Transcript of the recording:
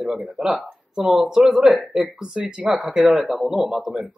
るわけだから、それぞれ x1 がかけられたものをまとめると。